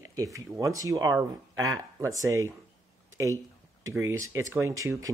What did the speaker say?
Once you are at, let's say, 8 degrees, it's going to